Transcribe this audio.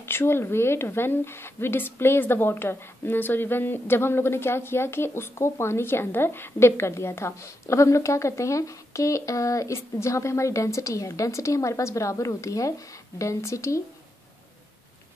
Actual weight when we displace the water, sorry, when जब हम लोगों ने क्या किया कि उसको पानी के अंदर डिप कर दिया था। अब हम लोग क्या करते हैं कि इस जहाँ पे हमारी डेंसिटी है, डेंसिटी हमारे पास बराबर होती है डेंसिटी।